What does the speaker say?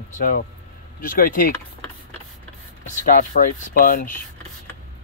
So I'm just going to take a Scotch-Brite sponge.